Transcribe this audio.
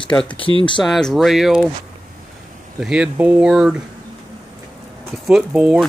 It's got the king size rail, the headboard, the footboard.